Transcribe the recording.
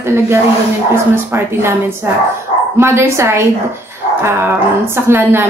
Talaga reunion Christmas party namin sa mother side, sa clan namin.